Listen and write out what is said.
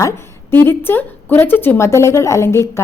തിരിച്ച് കുറച്ച് ചുമതലകൾ അല്ലെങ്കിൽ